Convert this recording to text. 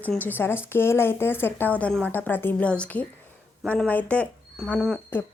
చూసారా, స్కేల్ అయితే సెట్ అవ్వదు అనమాట ప్రతి బ్లౌజ్కి. మనమైతే మనం.